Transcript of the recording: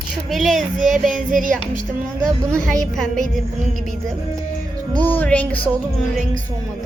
Şu bileziğe benzeri yapmıştım bunu da. Bunun her yeri pembeydi. Bunun gibiydi. Bu rengi soldu. Bunun rengi solmadı.